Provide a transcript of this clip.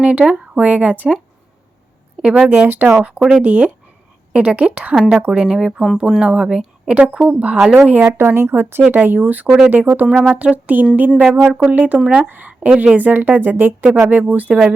এটা হয়ে গেছে। এবার গ্যাসটা অফ করে দিয়ে এটাকে ঠান্ডা করে নেবে সম্পূর্ণভাবে। এটা খুব ভালো হেয়ার টনিক হচ্ছে, এটা ইউজ করে দেখো তোমরা, মাত্র 3 দিন ব্যবহার করলেই তোমরা এর রেজাল্টটা দেখতে পাবে, বুঝতে পারবে।